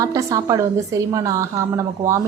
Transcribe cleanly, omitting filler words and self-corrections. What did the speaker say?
சாப்பிட்ட சாப்பாடு வந்து செரிமானம் ஆகாமல் நமக்கு வாமிட்.